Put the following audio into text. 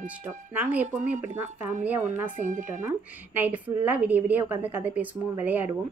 ஆரம்பிச்சிட்டோம். நாங்கள் எப்போவுமே இப்படி தான் ஃபேமிலியாக ஒன்றா சேர்ந்துட்டோன்னா நைட்டு ஃபுல்லாக விடிய விடிய உட்காந்து கதை பேசுவோம், விளையாடுவோம்.